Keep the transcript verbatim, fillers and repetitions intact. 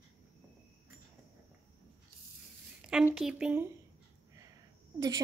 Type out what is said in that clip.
I'm keeping the